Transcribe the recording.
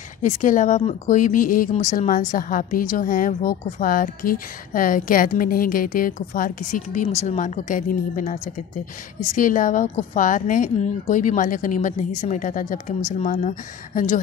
इसके अलावा कोई भी एक मुसलमान सहाबी जो हैं वो कुफ़ार की कैद में नहीं गए थे। कुफ़ार किसी भी मुसलमान को कैदी नहीं बना सकते थे। इसके अलावा कुफ़ार ने कोई भी माल गनीमत नहीं समेटा था, जबकि मुसलमान जो।